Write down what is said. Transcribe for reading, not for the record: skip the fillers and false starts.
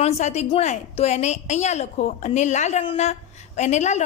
સાથે ગુણાય તો એને અહીંયા લખો અને લાલ રંગના એને લાલ.